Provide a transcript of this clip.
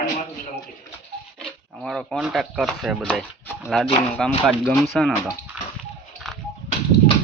તમારો કોન્ટેક્ટ કરશે બધા. લાદીનું કામકાજ ગમશે ને તો.